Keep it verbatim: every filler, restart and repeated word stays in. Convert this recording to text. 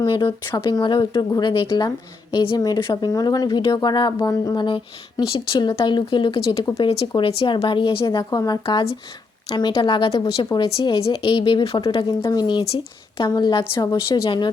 Meadow shopping মলেও একটু ঘুরে দেখলাম। এই যে meadow shopping mall, ওখানে ভিডিও করা বন্ধ মানে নিষেধ ছিল, তাই লুকিয়ে লুকিয়ে যেটুকু পেরেছি করেছি। আর বাড়ি এসে দেখো আমার কাজ, আমি এটা লাগাতে বসে পড়েছি। এই যে এই বেবির ফটোটা কিন্তু আমি নিয়েছি, কেমন লাগছে অবশ্যই জানিও।